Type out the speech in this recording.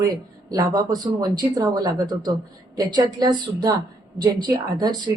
लाभापासून वंचित राहावं लागत होतं, त्याच्यातल्या सुद्धा ज्यांची आधार.